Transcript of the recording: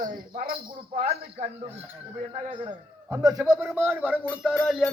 வரம் கொடுப்பான்னு கண்டு. இப்ப என்ன கேக்குறேன்? அந்த சிவபெருமான் வரம் கொடுத்தாரா இல்லையா?